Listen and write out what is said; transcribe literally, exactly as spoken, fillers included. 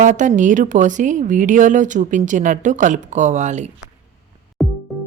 తర్వాత నీరు పోసి వీడియోలో చూపించినట్టు కలుపుకోవాలి.